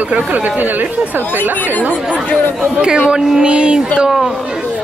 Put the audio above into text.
Yo creo que lo que tiene alergia es al pelaje, ¿no? ¡Qué bonito!